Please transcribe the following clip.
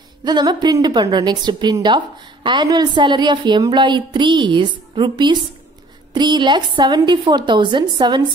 இதை நம்ம print பண்றோம். Next print of annual salary of employee 3 is rupees 3,74,7.